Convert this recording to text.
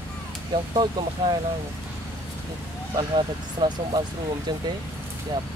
យ៉ាងតូចក៏មួយខែឡើង បានហៅថាស្នើសុំបានស្រួលអញ្ចឹងទេយ៉ា។